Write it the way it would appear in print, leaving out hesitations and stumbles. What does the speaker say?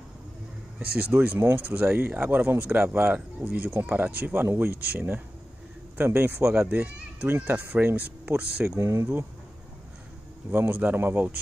Esses dois monstros aí. Agora vamos gravar o vídeo comparativo à noite, né? Também Full HD, 30 frames por segundo. Vamos dar uma voltinha.